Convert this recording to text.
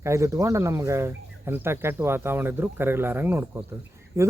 ಕಾಯ್ದಿಟ್ಕೊಂಡು ನಮ್ಗೆ ಎಂಥ ಕೆಟ್ಟ ವಾತಾವರಣ ಇದ್ದರೂ ಕರಗಲಾರಂಗೆ ನೋಡ್ಕೋತದೆ ಇದು.